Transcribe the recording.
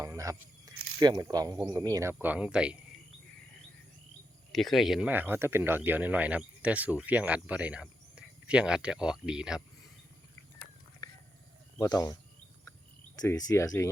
นะครับเฟื่องเป็นกล่องของผมก็มีนะครับกล่องไต่ ที่เคยเห็นมาเขาแต่เป็นดอกเดียวหน่อยๆนะครับ แต่สู่เฟี้ยงอัดบ่ได้นะครับ เฟี้ยงอัดจะออกดีนะครับ บ่ต้อง ซื้อเสียซื้อ